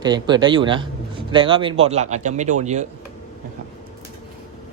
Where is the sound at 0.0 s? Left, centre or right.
Centre.